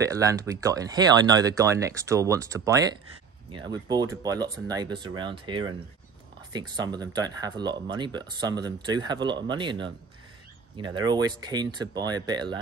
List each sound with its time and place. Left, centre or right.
0.0 s speech: centre